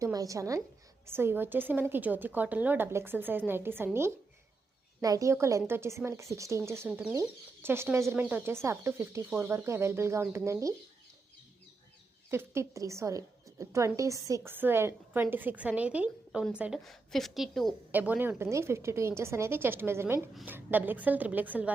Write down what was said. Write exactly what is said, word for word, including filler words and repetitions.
To my channel. So ఇవి వచ్చేసి మనకి జ్యోతి కాటన్లో double XL size nighties అండి. నైటీ యొక్క లెంత్ వచ్చేసి మనకి సిక్స్టీ ఇంచెస్ ఉంటుంది. చెస్ట్ మెజర్మెంట్ వచ్చేసి up to fifty four వరకు అవైలబుల్గా ఉంటుందండి. Fifty three, sorry, twenty six twenty six అనేది one side, fifty two ఎబోనే ఉంటుంది. Fifty two inches అనేది chest measurement. Double X L, triple X L.